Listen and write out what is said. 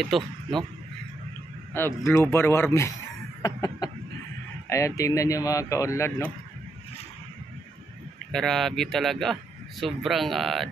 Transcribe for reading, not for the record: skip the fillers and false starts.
Ito, no? Global warming. Ayan, tingnan niyo mga kaunlad, no? Grabe talaga. Sobrang